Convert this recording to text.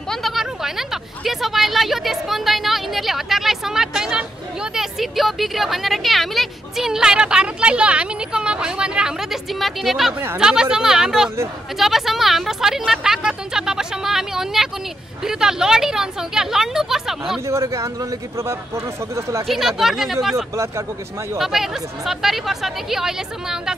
बन्द गर्नु भएन नि त। त्यसो भए ल यो देश बन्दैन, यिनीहरूले हतियारलाई समात्दैनन्, यो देश सिद्धियो बिग्रियो भनेर के हामीले चीनलाई र भारतलाई ल हामी निकममा भयौँ भनेर हाम्रो देश जिम्मा दिने त? जबसम्म हाम्रो शरीरमा ताकत हुन्छ तबसम्म हामी अन्यायको विरुद्ध लडिरहन्छौँ क्या, लड्नुपर्छ। हामीले गरेको आन्दोलनले के प्रभाव पर्न सक्यो जस्तो लाग्छ? किन पर्दैन? यो बलात्कारको केसमा यो तपाईँ हेर्नुहोस्, 70 वर्षदेखि अहिलेसम्म आउँदा।